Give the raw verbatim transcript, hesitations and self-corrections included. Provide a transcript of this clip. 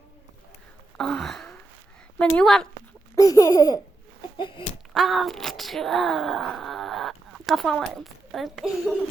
Ah. Ben yuvar. Ah, ah, kafama.